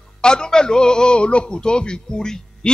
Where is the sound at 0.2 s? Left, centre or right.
Centre.